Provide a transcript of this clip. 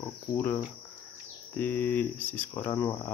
Procura ter se escorar numa.